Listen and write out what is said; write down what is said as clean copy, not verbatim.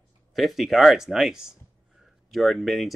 50 cards, nice. Jordan Binnington.